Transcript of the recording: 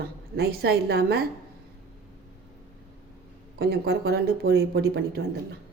நைஸாக இல்லாமல் கொஞ்சம் கொர கொரண்டு பொடி பண்ணிட்டு வந்துடலாம்.